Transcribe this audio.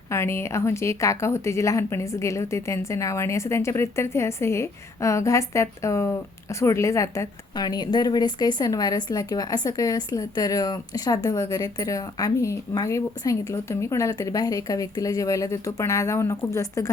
आणि अहोंचे एक काका होते जे लहानपणीच गेले होते, त्यांचं नाव आणि असं त्यांच्या प्रित्यर्थ असे हे घास त्यात सोडले जातात. आणि दरवेळेस काही सणवार असला किंवा असं काही असलं तर श्राद्ध वगैरे, तर आम्ही मागे सांगितलं होतं मी कोणाला तरी बाहेर एका व्यक्तीला जेवायला देतो, पण आज आहोंना खूप जास्त.